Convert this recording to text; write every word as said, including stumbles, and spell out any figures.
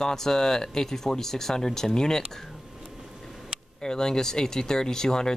Lufthansa A three forty six hundred to Munich. Aer Lingus A three thirty two hundred.